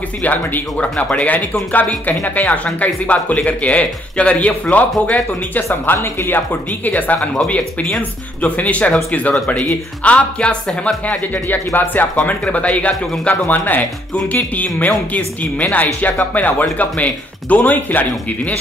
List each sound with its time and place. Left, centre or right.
0.2 s speech: left
5.9 s speech: left